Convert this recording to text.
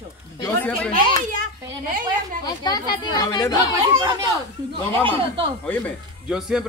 Yo siempre. Ella. Entonces, no, mamá. Oíme, yo siempre.